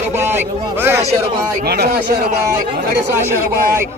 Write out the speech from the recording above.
रुपये, 600 रुपये, 600 रुपये, 650 रुपये.